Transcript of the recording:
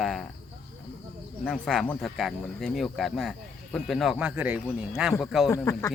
นางฟ้ามนทการมื้อนี้ได้มีโอกาสมาเพิ่นเป็นนอกมาคือใดบุนี่งามกว่าเก่าแม่มื้อนี้